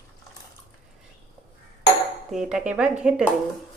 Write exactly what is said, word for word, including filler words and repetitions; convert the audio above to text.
দিয়ে এটাকে এবার ঘেটে দেবো।